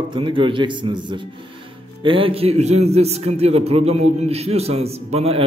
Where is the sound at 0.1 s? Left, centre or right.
Right.